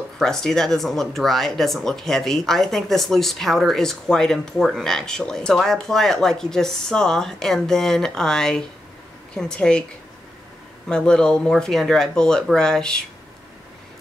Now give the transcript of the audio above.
Crusty. That doesn't look dry. It doesn't look heavy. I think this loose powder is quite important, actually. So I apply it like you just saw, and then I can take my little Morphe Under Eye Bullet Brush.